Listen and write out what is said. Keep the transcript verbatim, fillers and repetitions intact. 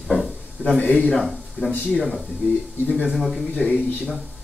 그 다음에 A랑 그 다음 C랑 같은 이게 이등변 삼각형이죠. A, C가.